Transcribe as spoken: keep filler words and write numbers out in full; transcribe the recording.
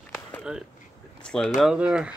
All right, slide it out of there.